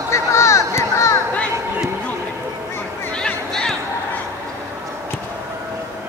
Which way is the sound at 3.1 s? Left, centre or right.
Centre.